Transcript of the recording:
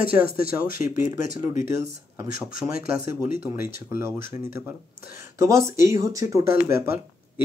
ব্যাচে আসতে চাও, সেই পেড ব্যাচেরও ডিটেলস আমি সবসময় ক্লাসে বলি, তোমরা ইচ্ছা করলে অবশ্যই নিতে পারো। তো বস, এই হচ্ছে টোটাল ব্যাপার।